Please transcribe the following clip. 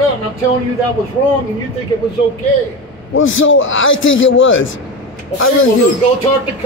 And I'm telling you that was wrong, and you think it was okay. Well, so I think it was. Okay, I really do. Go talk to.